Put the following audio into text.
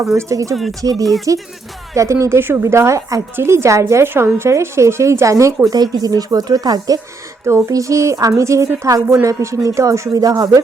সমস্ত কিছু গুছিয়ে দিয়েছি যাতে নিতে সুবিধা হয়। অ্যাকচুয়ালি যার যার সংসারে সে সেই জানে কোথায় কী জিনিসপত্র থাকে। তো পিসি, আমি যেহেতু থাকবো না, পিসির নিতে অসুবিধা হবে।